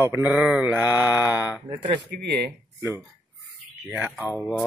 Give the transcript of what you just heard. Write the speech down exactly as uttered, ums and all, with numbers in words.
Bener lah. Lah terus iki piye? Lho. Ya Allah.